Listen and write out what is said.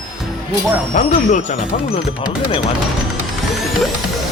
뭐 뭐야? 방금 넣었잖아. 방금 넣었는데 바로 되네, 완전.